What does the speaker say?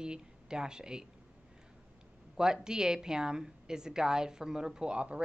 8. What DAPAM is a guide for motor pool operations.